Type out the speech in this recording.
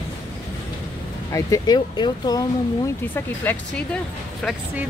Aí eu tomo muito isso aqui, flaxseed.